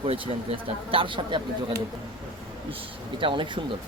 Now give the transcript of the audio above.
করেছিলেন ড্রেসটা, তার সাথে আপনি যোগাযোগ। ইস, এটা অনেক সুন্দর।